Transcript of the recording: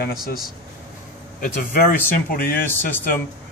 Enersys. It's a very simple to use system.